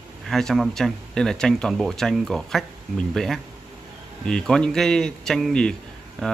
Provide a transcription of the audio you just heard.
250 tranh. Đây là tranh toàn bộ tranh của khách mình vẽ. Thì có những cái tranh thì.